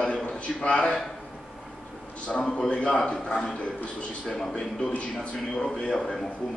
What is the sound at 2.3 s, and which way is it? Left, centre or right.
A man's voice, centre.